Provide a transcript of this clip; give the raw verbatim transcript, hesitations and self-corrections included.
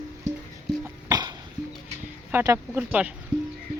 ফাটা পুকুর পাড়।